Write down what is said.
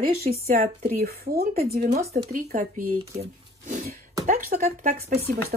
63 фунта 93 копейки. Так что как-то так. Спасибо, что